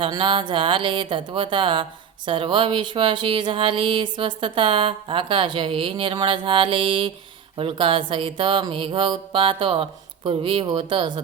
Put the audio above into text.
झाले तत्वता. सर्व विश्वाशी झाली स्वस्थता. आकाशही निर्मळ झाले. उल्कासहित मेघ उत्पात पूर्वी होत.